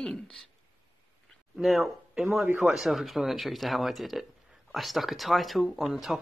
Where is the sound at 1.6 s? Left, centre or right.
Centre.